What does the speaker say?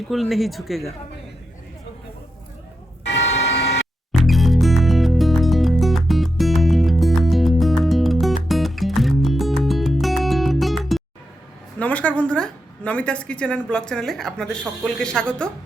বিলকুল নেহি ঝুঁকেগা। নমস্কার বন্ধুরা, নমিতাস kitchen and blog চ্যানেলে আপনাদের সকলকে স্বাগত।